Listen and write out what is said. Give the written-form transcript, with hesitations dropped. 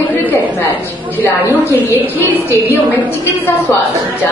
Cricket match खिलाड़ियों के लिए खेल स्टेडियम में चिकित्सा स्वास्थ्य।